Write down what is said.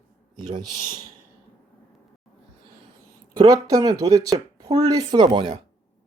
이런 씨. 그렇다면 도대체 폴리스가 뭐냐?